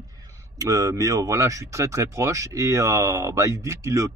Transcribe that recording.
Mais voilà, je suis très très proche et bah, il dit qu'il